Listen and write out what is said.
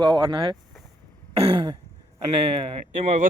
વાવવાના છે અને એમાં.